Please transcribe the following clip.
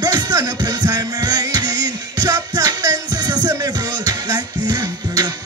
Stand up in time riding. Drop top Benz is a semi-roll like the emperor.